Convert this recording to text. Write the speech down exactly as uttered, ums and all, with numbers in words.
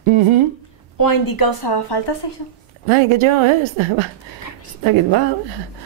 Mhm. Oaindik gauza bat falta zaizu. Bai, gehiago, ez? Ba, ez dakit, ba.